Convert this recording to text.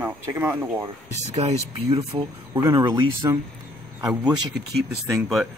Check him out in the water. This guy is beautiful. We're gonna release him. I wish I could keep this thing, but